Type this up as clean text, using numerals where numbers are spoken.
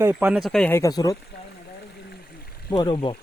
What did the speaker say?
काही पाण्याचं काही आहे का स्रोत? बरोबर.